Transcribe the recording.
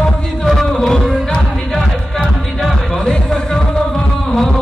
Niet door. Kan niet uit, kan niet uit. Wanneer we carnaval.